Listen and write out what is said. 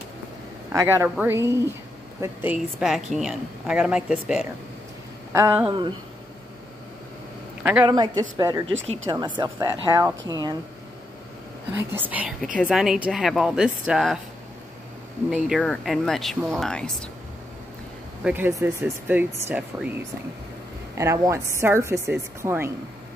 I got to re-put these back in. I got to make this better. I got to make this better. Just keep telling myself that. How can I make this better? Because I need to have all this stuff neater and much more nice. Because this is food stuff we're using. And I want surfaces clean.